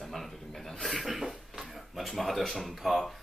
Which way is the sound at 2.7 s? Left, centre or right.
Centre.